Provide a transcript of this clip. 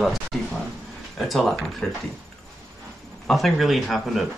That's pretty fun. It's 11:50. Nothing really happened at